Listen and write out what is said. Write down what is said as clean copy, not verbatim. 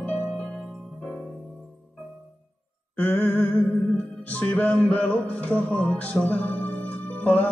Ő szívembe lopta halk szavát.